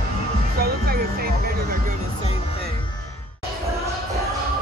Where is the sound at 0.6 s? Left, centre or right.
Right.